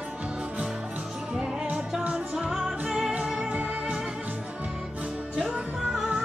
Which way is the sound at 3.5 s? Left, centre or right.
Right.